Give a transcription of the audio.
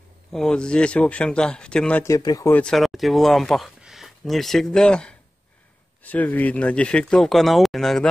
Вот здесь, в общем-то, в темноте приходится работать в лампах. Не всегда все видно. Дефектовка на улице. Иногда.